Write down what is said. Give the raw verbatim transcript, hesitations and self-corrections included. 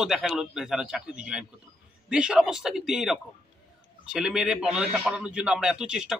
দেখা গেল বেচারা চাকরিতে জয়েন করতো। দেশের অবস্থা কিন্তু এইরকম। ছেলে মেয়েরে পড়ালেখা করানোর জন্য আমরা এত চেষ্টা।